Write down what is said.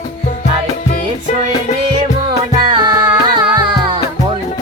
আর কিছুই নিব না। মন।